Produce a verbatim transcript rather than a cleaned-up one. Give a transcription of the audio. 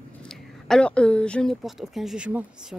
Alors, euh, je ne porte aucun jugement sur